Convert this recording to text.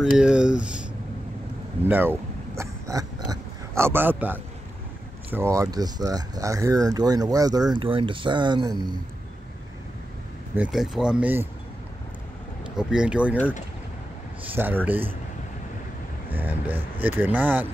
Is no. How about that? So I'm just out here enjoying the weather, enjoying the sun, and being thankful on me. Hope you enjoy your Saturday. And if you're not,